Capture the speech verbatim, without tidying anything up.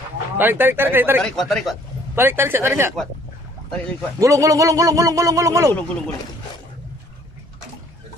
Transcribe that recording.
Tarik, tarik, tarik, tarik, tarik. Tarik kuat, tarik kuat. Tarik, tarik, tarik, tarik. Kuat. Tarik lagi kuat. Gulung, gulung, gulung, gulung, gulung, gulung, gulung, gulung. Gulung, gulung, gulung.